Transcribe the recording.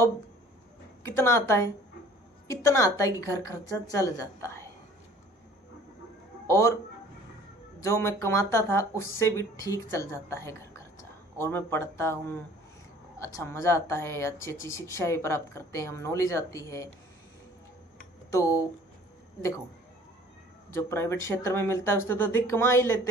अब कितना आता है? इतना आता है कि घर खर्चा चल जाता है, और जो मैं कमाता था उससे भी ठीक चल जाता है घर खर्चा। और मैं पढ़ता हूँ, अच्छा मज़ा आता है, अच्छी अच्छी शिक्षा भी प्राप्त करते हैं हम, नॉलेज आती है। तो देखो, जो प्राइवेट क्षेत्र में मिलता है उससे तो अधिक कमा ही लेते।